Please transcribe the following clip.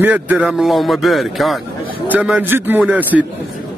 100 درهم اللهم بارك. هاي ثمن جد مناسب.